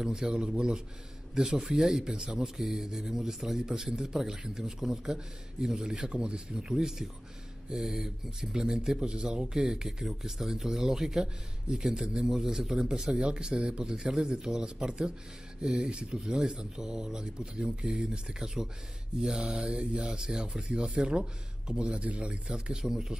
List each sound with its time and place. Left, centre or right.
0.0 s speech: centre
3.6 s speech: centre
15.6 s speech: centre
15.9 s speech: right
22.7 s speech: centre